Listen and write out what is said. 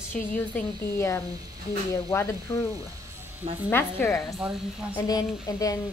She's using the waterproof mascara, and then.